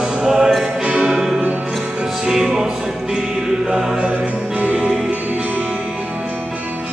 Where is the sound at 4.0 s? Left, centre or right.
Right.